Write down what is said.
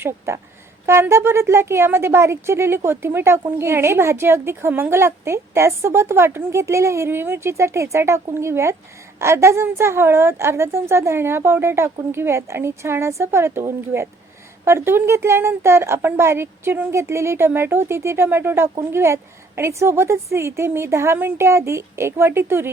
शकता. कांदा परतला की यामध्ये बारीक चिरलेली कोथिंबीर टाकून घेणे, भाजी अगदी खमंग लागते. त्याचसोबत वाटून घेतलेल्या हिरवी मिरचीचा ठेचा टाकून घेऊयात. अर्धा चमचा हळद, अर्धा चमचा धणा पावडर टाकून घेऊयात आणि छान असं परतवून घेऊयात. परतवून घेतल्यानंतर आपण बारीक चिरून घेतलेली टोमॅटो होती ती टोमॅटो टाकून घेऊयात आणि सोबतच इथे मी 10 मिनिटे आधी एक वाटी तुरी.